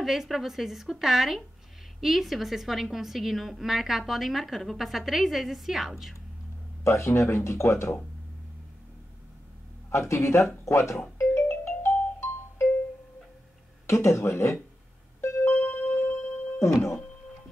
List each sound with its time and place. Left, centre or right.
0.0 s a woman's voice: centre
6.8 s speech: left
9.8 s speech: left
11.1 s music: left
13.8 s speech: left
14.2 s speech: left
15.1 s music: left
15.5 s music: left
15.9 s music: left
16.5 s speech: left